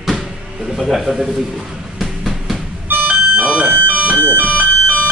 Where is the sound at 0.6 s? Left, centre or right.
Centre.